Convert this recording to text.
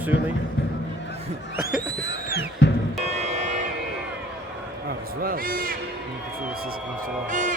Сильний. А, розвели. Мені почулося за.